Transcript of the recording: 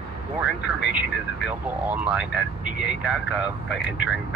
More information is available online at va.gov by entering.